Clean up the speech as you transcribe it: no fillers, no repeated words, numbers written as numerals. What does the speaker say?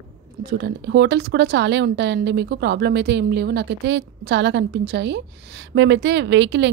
చూడండి, హోటల్స్ కూడా చాలా ఉంటాయండి, మీకు ప్రాబ్లం అయితే ఏం లేవు. నాకైతే చాలా కనిపించాయి. మేమైతే వెహికల్.